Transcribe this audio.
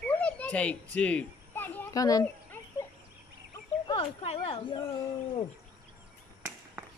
Take two. Go on then. Oh, quite well. Yo!